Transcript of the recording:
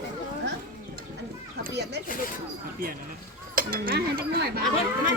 ข้าวเปียกได้สะดุด เปลี่ยนนะ มาให้จักหน่อยบาด